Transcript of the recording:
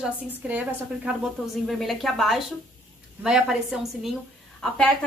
Já se inscreva, é só clicar no botãozinho vermelho aqui abaixo, vai aparecer um sininho, aperta.